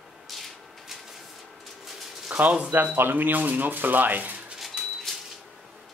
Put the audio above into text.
Cause that aluminum, fly.